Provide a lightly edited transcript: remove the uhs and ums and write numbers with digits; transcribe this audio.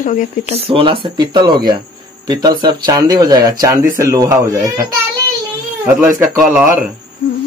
हो गया पीतल। सोना से पीतल हो गया, पीतल से अब चांदी हो जाएगा, चांदी से लोहा हो जाएगा, मतलब इसका कलर।